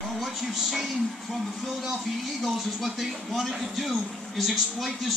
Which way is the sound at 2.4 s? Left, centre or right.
Centre.